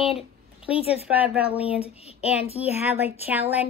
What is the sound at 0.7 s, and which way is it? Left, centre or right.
A woman's voice, centre.